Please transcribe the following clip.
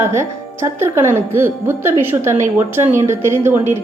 சத்ருகணனுக்கு புத்த பிஷு தன்னை ஒற்றன் என்று தெரிந்து கொண்டிருக்கிறார்.